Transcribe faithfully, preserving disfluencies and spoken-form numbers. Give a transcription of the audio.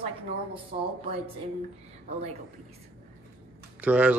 Like normal salt, but it's in a Lego piece. So it has